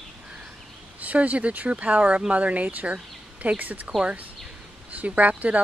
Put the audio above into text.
Shows you the true power of Mother Nature. Takes its course. She wrapped it up.